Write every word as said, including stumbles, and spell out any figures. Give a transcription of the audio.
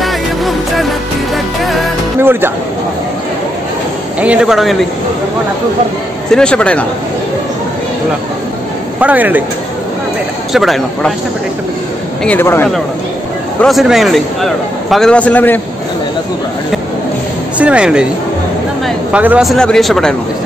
എങ്ങും ജനത്തിരക്ക്. പൊളിച്ചാ? എങ്ങനെയുണ്ട് പടം? എങ്ങനെയുണ്ട് സിനിമ? ഇഷ്ടപ്പെട്ടായിരുന്നോ? പടം എങ്ങനെയുണ്ട്? ഇഷ്ടപ്പെട്ടായിരുന്നോ പടം? എങ്ങനെയുണ്ട് പടം? ബ്രോ സിനിമ എങ്ങനെയുണ്ട്? ഫഹദ് ഫാസിലിന്റെ അഭിനയം സിനിമ എങ്ങനെയുണ്ട്? ഫഹദ് ഫാസിലിന്റെ അഭിനയം ഇഷ്ടപ്പെട്ടായിരുന്നോ?